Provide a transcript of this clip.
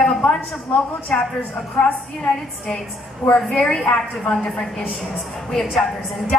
Have a bunch of local chapters across the United States who are very active on different issues. We have chapters in